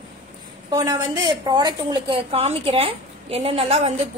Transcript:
இப்போ நான் வந்து ப்ராடக்ட் உங்களுக்கு காமிக்கிறேன் என்னென்னலாம் வந்து.